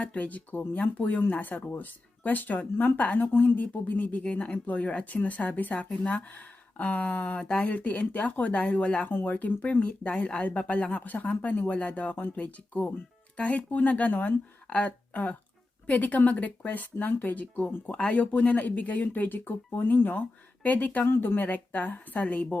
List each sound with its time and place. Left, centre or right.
0.0 s speech: left
21.1 s speech: left